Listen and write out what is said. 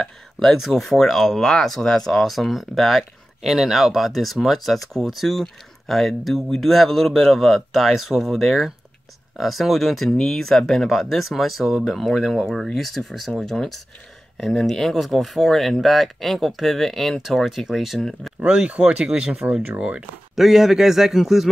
Legs go forward a lot, so that's awesome. Back, in and out about this much. That's cool too. We do have a little bit of a thigh swivel there. Single jointed knees have been about this much, so a little bit more than what we're used to for single joints. And then the ankles go forward and back, ankle pivot, and toe articulation. Really cool articulation for a droid. There you have it, guys. That concludes